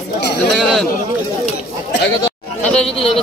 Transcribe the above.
দেখেন।